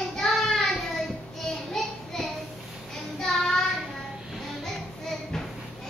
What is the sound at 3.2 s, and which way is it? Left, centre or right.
Child singing, centre.